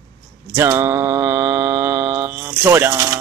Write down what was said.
Dumb Toy Dump.